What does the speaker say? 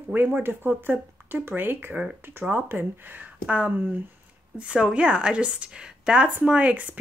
Way more difficult to break or to drop. And so yeah, that's my experience.